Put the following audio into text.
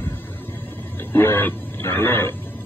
Well, now look.